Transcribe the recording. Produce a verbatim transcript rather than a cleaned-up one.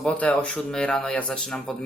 Sobotę o siódmej rano ja zaczynam.